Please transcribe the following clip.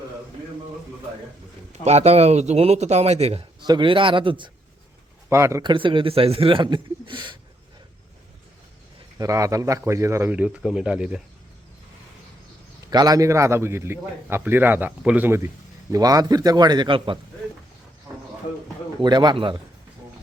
आता ऊन होतं तेव्हा माहिती आहे का, सगळी रानातच पांढरं खड सगळं दिसायचं रान. राधाला दाखवायचे जरा व्हिडिओत कमेंट आले त्या. काल आम्ही एक राधा बघितली, आपली राधा पलूसमध्ये निवांत फिरत्या घोड्याच्या कळपात उड्या मारणार.